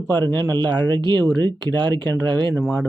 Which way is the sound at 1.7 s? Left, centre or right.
Right.